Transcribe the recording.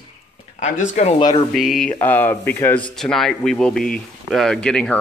I'm just going to let her be because tonight we will be getting her